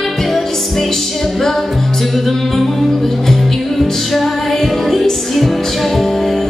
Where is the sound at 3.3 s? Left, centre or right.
Centre.